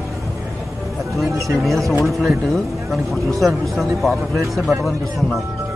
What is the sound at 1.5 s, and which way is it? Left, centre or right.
Speech, centre.